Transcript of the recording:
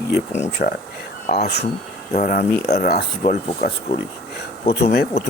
গিয়ে পৌঁছায়। আসুন এবার আমি রাশিফল প্রকাশ করি। প্রথমে।